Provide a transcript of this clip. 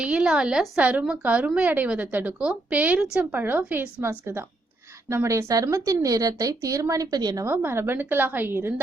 வெயிலால சரும கருமை அடைவதை தடுக்கும் பேரிச்சம்பழம் ஃபேஸ் மாஸ்க் தான். நம்முடைய சருமத்தின் நிறத்தை தீர்மானிப்பது என்னவோ மரபணுக்களாக.